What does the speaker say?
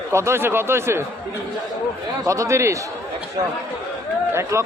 কত হয়েছে? কত হয়েছে? কত? 30? 1 লক্ষ।